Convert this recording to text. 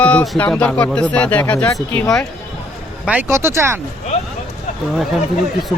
রশিটা দাম দর করতেছে, ভালোভাবে বাঁধা হয়েছে দেখা যাক কি কিনা। হয়। ভাই কত চান? তো এখান থেকে কিছু।